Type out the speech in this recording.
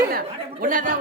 ஒன்னாதான்.